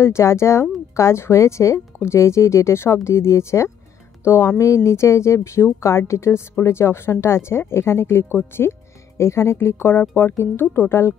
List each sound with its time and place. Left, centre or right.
0.0 s a woman's voice: left
4.6 s a woman's voice: left